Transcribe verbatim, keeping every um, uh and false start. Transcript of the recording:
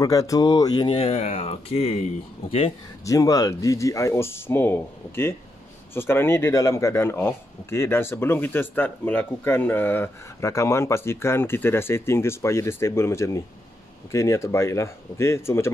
Wabarakatuh. Ini okey, okey. Gimbal D J I Osmo. Okey. So sekarang ni dia dalam keadaan off, okey, dan sebelum kita start melakukan uh, rakaman, pastikan kita dah setting dia supaya dia stable macam ni. Okey, ni yang terbaik lah. Okey, so macam